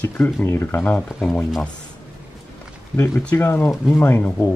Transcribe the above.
しく見えるかなと思います。で、内側の2枚の方。